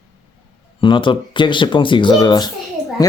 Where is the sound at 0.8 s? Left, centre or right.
Centre.